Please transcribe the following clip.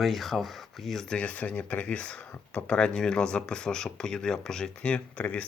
Виїхав, поїздив я сьогодні, привіз. Попереднє відео записував, що поїду я по житті. Привіз.